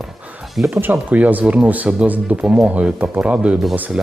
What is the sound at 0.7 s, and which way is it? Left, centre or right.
Speech, right.